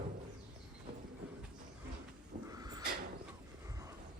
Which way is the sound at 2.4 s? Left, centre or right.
Centre.